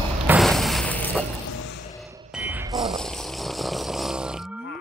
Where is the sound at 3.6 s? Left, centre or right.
Centre.